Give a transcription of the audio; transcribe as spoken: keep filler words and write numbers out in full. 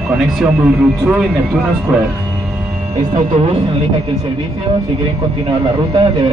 Connection with Route two in Neptuno Square. Este autobús finaliza aquí el servicio. Si quieren continuar la ruta, deberán